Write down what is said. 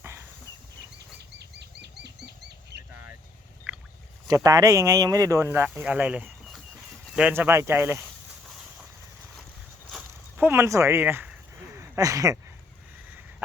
ไม่ตาย จะตายได้ยังไงยังไม่ได้โดนอะไรเลย เดินสบายใจเลย พุ่มมันสวยดีนะ